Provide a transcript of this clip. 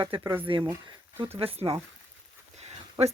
Про зиму. Тут весна. Ось.